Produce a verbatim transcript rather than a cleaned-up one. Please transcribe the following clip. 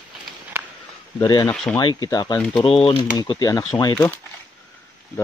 Dari anak sungai kita akan turun mengikuti anak sungai itu.